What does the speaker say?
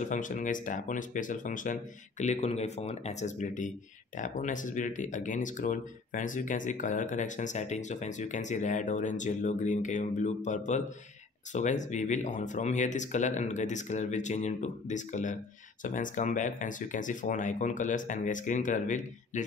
Function guys, tap on special function, click on guys phone accessibility, tap on accessibility, again scroll. Friends, you can see color correction settings. So friends, you can see red, orange, yellow, green, blue, purple. So guys, we will on from here this color, and guys, this color will change into this color. So friends, come back, friends, you can see phone icon colors, and guys, screen color will